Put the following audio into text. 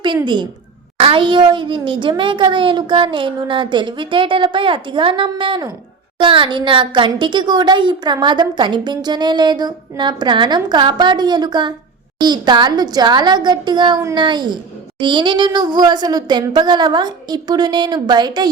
చెప్పింది. అయ్యో, ఇది నిజమే కదా ఎలుక, నేను నా తెలివితేటలపై అతిగా నమ్మాను. కానీ నా కంటికి కూడా ఈ ప్రమాదం కనిపించనే లేదు. నా ప్రాణం కాపాడు ఎలుక. ఈ తాళ్ళు చాలా గట్టిగా ఉన్నాయి. దీనిని నువ్వు అసలు తెంపగలవా? ఇప్పుడు నేను బయట